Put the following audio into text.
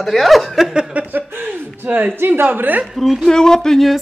Adrian. Cześć, dzień dobry. Brudne łapy nie.